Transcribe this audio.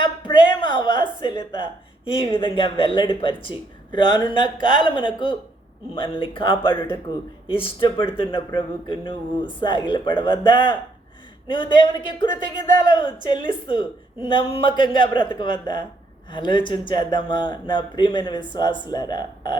ప్రేమ వాత్సల్యత ఈ విధంగా వెల్లడిపరిచి రానున్న కాలమునకు మనల్ని కాపాడుటకు ఇష్టపడుతున్న ప్రభుకు నువ్వు సాగిలపడవద్దా? నువ్వు దేవునికి కృతజ్ఞతలు చెల్లిస్తూ నమ్మకంగా బ్రతకవద్దా? ఆలోచన చేద్దామా నా ప్రియమైన విశ్వాసులారా?